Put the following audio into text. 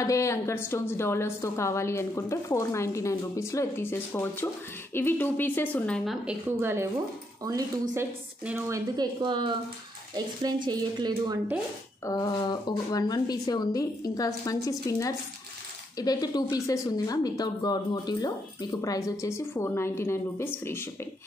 అదే anchor stones డాలర్స్తో కావాలి అనుకుంటే 499 రూపీస్లో తీసేసుకోవచ్చు. ఇవి 2 పీసెస్ ఉన్నాయి మ్యామ్, ఎక్కువగా లేవు, ఓన్లీ 2 సెట్స్. నేను ఎందుకు ఎక్కువ ఎక్స్ప్లెయిన్ చేయట్లేదు అంటే వన్ వన్ పీసే ఉంది. ఇంకా మంచి స్పిన్నర్స్ ఇదైతే 2 పీసెస్ ఉంది మ్యామ్ వితౌట్ గాడ్ మోటివ్లో. మీకు ప్రైస్ వచ్చేసి 499 rupees free shipping.